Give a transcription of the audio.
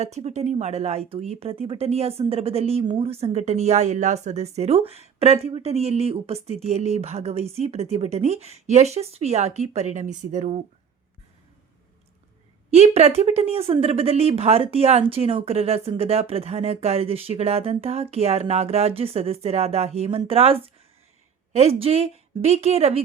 ಪ್ರತಿಭಟನೆ ಮಾಡಲಾಯಿತು. ಈ ಪ್ರತಿಭಟನೆಯ ಸಂದರ್ಭದಲ್ಲಿ ಮೂರು ಸಂಘಟನೆಯ ಎಲ್ಲಾ ಸದಸ್ಯರು ಪ್ರತಿಭಟನೆಯಲ್ಲಿ ಉಪಸ್ಥಿತಿಯಲ್ಲಿ ಭಾಗವಹಿಸಿ ಪ್ರತಿಭಟನೆ ಯಶಸ್ವಿಯಾಗಿ ಪರಿಣಮಿಸಿದರು. ಈ ಪ್ರತಿಭಟನೆಯ ಸಂದರ್ಭದಲ್ಲಿ ಭಾರತೀಯ ಅಂಚೆ ನೌಕರರ ಸಂಘದ ಪ್ರಧಾನ ಕಾರ್ಯದರ್ಶಿಗಳಾದಂತಹ ಕೆಆರ್ ನಾಗರಾಜ್, ಸದಸ್ಯರಾದ ಹೇಮಂತ್ ರಾಜ್, ಎಸ್ಜೆ, ಬಿಕೆ ರವಿ.